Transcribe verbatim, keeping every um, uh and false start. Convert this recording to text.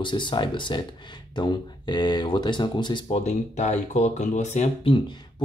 Você saiba, certo? Então, é, eu vou estar ensinando como vocês podem estar aí colocando a senha PIN.